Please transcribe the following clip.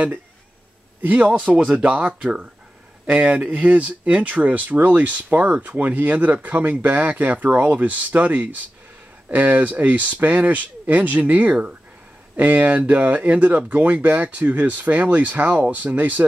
And he also was a doctor, and his interest really sparked when he ended up coming back after all of his studies as a Spanish engineer, and ended up going back to his family's house, and they said,